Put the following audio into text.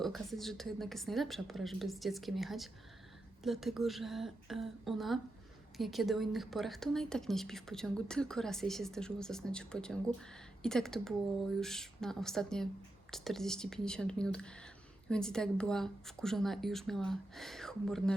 Okazać, że to jednak jest najlepsza pora, żeby z dzieckiem jechać, dlatego że ona, jak jadę o innych porach, to ona i tak nie śpi w pociągu, tylko raz jej się zdarzyło zasnąć w pociągu i tak to było już na ostatnie 40-50 minut, więc i tak była wkurzona i już miała humor na